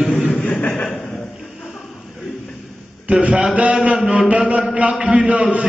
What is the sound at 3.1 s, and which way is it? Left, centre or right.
Chant, right.